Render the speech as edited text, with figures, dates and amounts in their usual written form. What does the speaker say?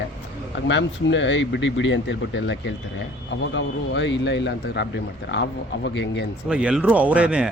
ಆಗ ಮ್ಯಾಮ್ ಸುಮ್ಮನೆ ಏಯ್ ಬಿಡಿ ಬಿಡಿ ಅಂತ ಹೇಳ್ಬಿಟ್ಟು ಎಲ್ಲ ಕೇಳ್ತಾರೆ. ಅವಾಗ ಅವರು ಏಯ್ ಇಲ್ಲ ಇಲ್ಲ ಅಂತ ರಾಬ್ರಿ ಮಾಡ್ತಾರೆ. ಅವಾಗ ಹೆಂಗೆ ಅನ್ಸುತ್ತೆ? ಅಲ್ಲ, ಎಲ್ಲರೂ ಅವರೇನೆ.